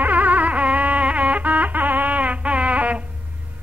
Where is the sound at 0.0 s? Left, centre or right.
Right.